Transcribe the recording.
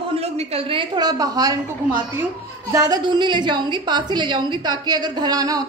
हम लोग निकल रहे हैं थोड़ा बाहर, इनको घुमाती हूँ, ज़्यादा दूर नहीं ले जाऊंगी, पास ही ले जाऊंगी, ताकि अगर घर आना हो।